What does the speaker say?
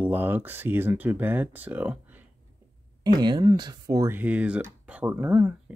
Lux, he isn't too bad, so. And for his partner,